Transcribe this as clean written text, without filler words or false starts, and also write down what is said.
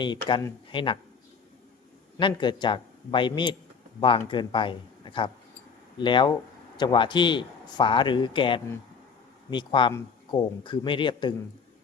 หนีบกันให้หนัก นั่นเกิดจากใบมีดบางเกินไปนะครับ แล้วจังหวะที่ฝาหรือแกน มีความโก่งคือไม่เรียบตึง